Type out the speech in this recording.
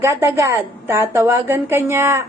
Agad-agad, tatawagan ka niya.